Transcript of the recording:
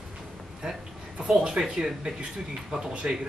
Hè? Vervolgens werd je met je studie wat onzeker.